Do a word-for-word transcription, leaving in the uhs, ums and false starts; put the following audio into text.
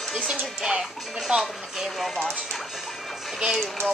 These things are gay. I'm gonna call them the gay robot. The gay robot.